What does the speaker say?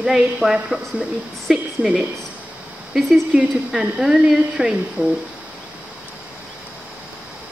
Delayed by approximately 6 minutes. This is due to an earlier train fault.